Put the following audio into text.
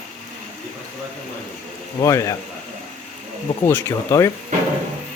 Вуаля. Баклушки готові.